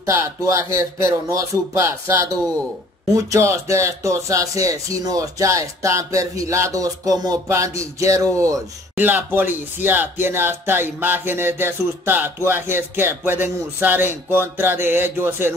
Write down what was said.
Tatuajes, pero no su pasado. Muchos de estos asesinos ya están perfilados como pandilleros. La policía tiene hasta imágenes de sus tatuajes que pueden usar en contra de ellos en